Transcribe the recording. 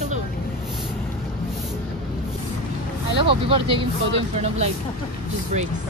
I love how people are taking photo in front of like just bricks.